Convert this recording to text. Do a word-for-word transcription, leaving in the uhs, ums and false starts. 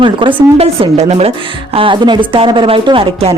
കുറേ സിമ്പിൾസ് ഉണ്ട് നമ്മൾ അതിനടിസ്ഥാനപരമായിട്ട് വരയ്ക്കാൻ.